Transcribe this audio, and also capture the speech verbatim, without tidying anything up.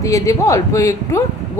দিয়ে দেবো অল্প একটু।